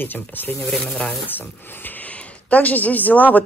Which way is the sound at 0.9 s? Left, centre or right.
Left.